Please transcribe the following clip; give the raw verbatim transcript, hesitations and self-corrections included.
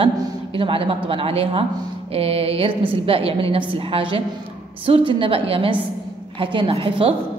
لهم علامات طبعا عليها. يا ريت مس الباقي يعمل لي نفس الحاجة. سورة النبأ يا مس حكينا حفظ.